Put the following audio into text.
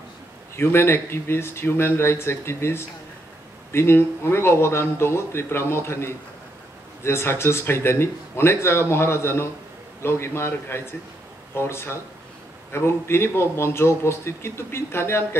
Human activist, human rights activist, bini onek obodan tongo Tipra Mothani je success phaitani, onek jaga Maharaja no logi ma rwkha hai se hor sal, ebong tini bo moncho uposthit, kintu bini thani ang.